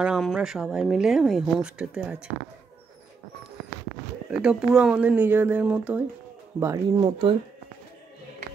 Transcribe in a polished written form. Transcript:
আর আমরা সবাই মিলে ওই হোমস্টেতে আছি। এটা পুরো আমাদের নিজেদের মতোই, বাড়ির মতোই।